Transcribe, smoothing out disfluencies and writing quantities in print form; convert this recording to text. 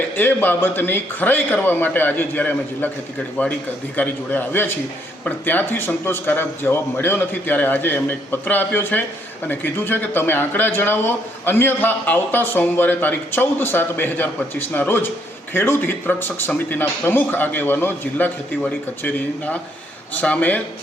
એ બાબતની ખરાઈ કરવા માટે આજે જ્યારે અમે જિલ્લા ખેતીવાડી અધિકારી જોડે આવ્યા છીએ, પણ ત્યાંથી સંતોષકારક જવાબ મળ્યો નથી. ત્યારે આજે એમણે એક પત્ર આપ્યો છે અને કીધું છે કે તમે આંકડા જણાવો, અન્યથા આવતા સોમવારે તારીખ 14/7/2025ના રોજ ખેડૂત હિતરક્ષક સમિતિના પ્રમુખ આગેવાનો જિલ્લા ખેતીવાડી કચેરીના સામે.